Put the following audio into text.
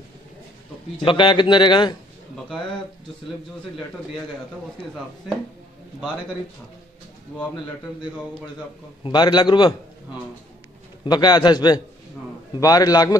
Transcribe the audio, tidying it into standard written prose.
तो पीछे बकाया कितना रहेगा? बकाया जो स्लिप जो उसे लेटर दिया गया था उसके हिसाब से 12 करीब था। वो आपने लेटर भी देखा होगा बड़े साहब का। 12 लाख रुपए? हाँ। बकाया था इस पे। हाँ। 12 लाख में।